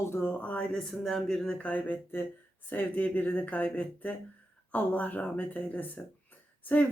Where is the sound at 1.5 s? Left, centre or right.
Left.